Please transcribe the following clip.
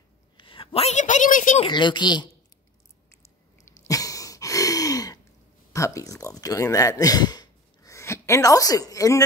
Why are you biting my finger, Loki? Puppies love doing that. And also, in